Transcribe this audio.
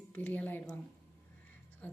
பெரிய ஆள் ஆகிடுவாங்க. ஸோ.